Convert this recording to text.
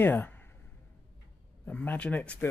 Here. Imagine it still.